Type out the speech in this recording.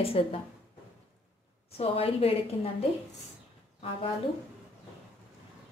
వేసేద్దాం. So oil వేడెక్కిందండి. ఆవాలు,